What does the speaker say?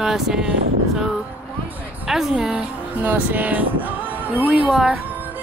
Know what I'm saying? So, as you know what I'm saying, be who you are.